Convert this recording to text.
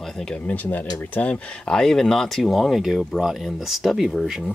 I think I've mentioned that every time. I even not too long ago brought in the stubby version.